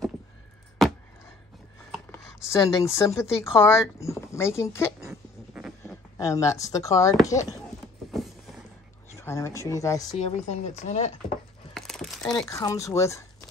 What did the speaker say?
Sending sympathy card making kit. And that's the card kit. Just trying to make sure you guys see everything that's in it. And it comes with